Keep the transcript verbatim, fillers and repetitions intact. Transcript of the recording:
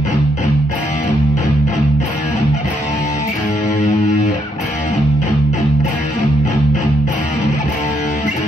(no speech)